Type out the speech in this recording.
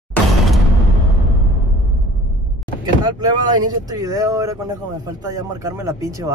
¿Qué tal, plebada? Inicio este video. Era conejo, me falta ya marcarme la pinche barba.